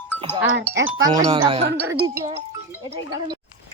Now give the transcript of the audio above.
আর এক পাগলা ফোন করে দিচ্ছে, এটাই কারণ।